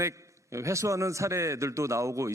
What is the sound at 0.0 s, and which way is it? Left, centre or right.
A man's voice, right.